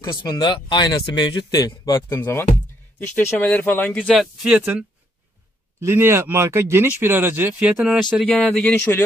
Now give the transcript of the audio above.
Kısmında aynası mevcut değil baktığım zaman. İç döşemeleri falan güzel. Fiat'ın Linea marka geniş bir aracı. Fiat'ın araçları genelde geniş oluyor.